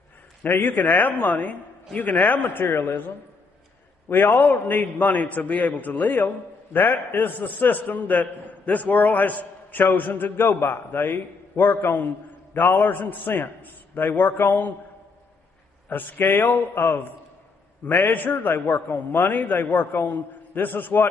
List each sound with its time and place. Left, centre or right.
0.4 s a man's voice: left
4.1 s a man's voice: left
15.9 s a man's voice: left